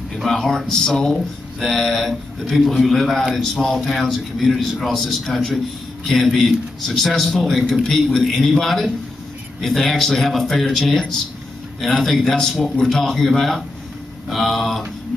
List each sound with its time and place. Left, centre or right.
0.1 s speech: centre